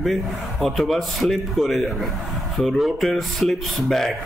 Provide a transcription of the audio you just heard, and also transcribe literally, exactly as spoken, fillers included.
অথবা স্লিপ করে যাবে। So rotor slips back.